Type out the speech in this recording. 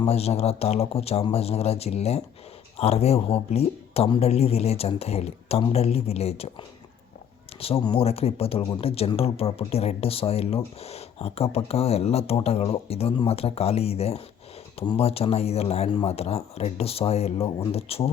ಚಾಮರಾಜನಗರ ತಾಲೂಕು, ಚಾಮರಾಜನಗರ ಜಿಲ್ಲೆ, ಅರವೆ ಹೋಬಳಿ, ತಮಡಳ್ಳಿ ವಿಲೇಜ್ ಅಂತ ಹೇಳಿ, ತಮಡಳ್ಳಿ ವಿಲೇಜು. ಸೊ 3 ಎಕರೆ 27 ಗುಂಟೆ general property, red soil, ಅಕ್ಕಪಕ್ಕ ಎಲ್ಲ ತೋಟಗಳು. ಇದೊಂದು ಮಾತ್ರ ಖಾಲಿ ಇದೆ. ತುಂಬ ಚೆನ್ನಾಗಿದೆ ಲ್ಯಾಂಡ್ ಮಾತ್ರ. ರೆಡ್ ಸಾಯಿಲ್ಲು, ಒಂದು ಚೂರು.